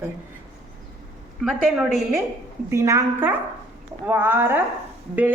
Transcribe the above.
ಮತ್ತು ನೋಡಿ ಇಲ್ಲಿ ದಿನಾಂಕ, ವಾರ, ಬೆಳೆ.